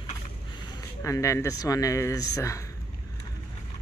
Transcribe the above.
And then this one is